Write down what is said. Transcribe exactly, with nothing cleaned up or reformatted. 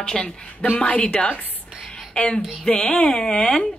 Watching the Mighty Ducks. And then